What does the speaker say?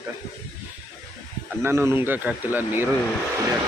ಅನ್ನನೂ ನುಂಗಕ್ಕಾಗ್ತಿಲ್ಲ, ನೀರು ಕುಡಿಯೋಕೆ.